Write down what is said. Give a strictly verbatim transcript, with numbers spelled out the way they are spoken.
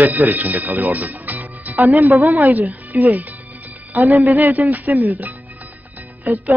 Hayretler içinde kalıyorduk. Annem babam ayrı, üvey. Annem beni evden istemiyordu. Evet, ben.